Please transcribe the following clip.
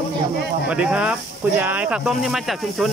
สวัสดีครับ คุณยายผักต้มนี่มาจากชุมชน